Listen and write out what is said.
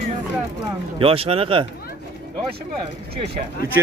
Yoshi qanaqa? Yoshimi? 3 yashar. 3.